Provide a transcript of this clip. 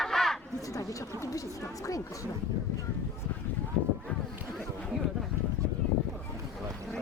Ідіть сюди, дівчатка, біжіть сюди, скоренько сюди. Юра, давай.